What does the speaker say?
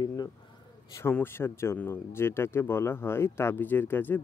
বিভিন্ন সমস্যার জন্য, যেটাকে বলা হয় তাবিজের কাজে।